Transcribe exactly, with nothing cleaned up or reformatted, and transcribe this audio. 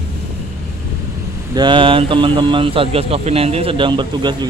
Dan teman-teman Satgas covid sembilan belas sedang bertugas juga.